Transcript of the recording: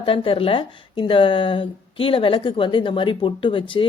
தெரில, இந்த கீழே விளக்குக்கு வந்து இந்த மாதிரி பொட்டு வச்சு.